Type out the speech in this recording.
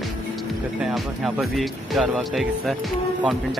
करते हैं यहाँ पर भी एक चार बाग का एक हिस्सा है, फाउंटेन।